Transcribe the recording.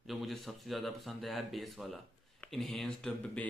जो मुझे सबसे ज़्यादा पसंद आया है बेस वाला, इन्हेंस्ड।